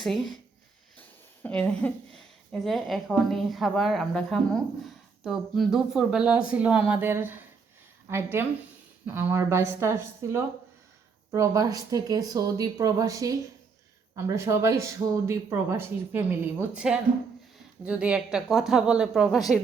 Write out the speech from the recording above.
এই যে এখনই খাবার আমরা খামু। তো দুপুরবেলা ছিল আমাদের আইটেম, আমার বাইস্তা আসছিল প্রবাস থেকে, সৌদি প্রবাসী। আমরা সবাই সৌদি প্রবাসীর ফ্যামিলি, বুঝছেন? যদি একটা কথা বলে প্রবাসী।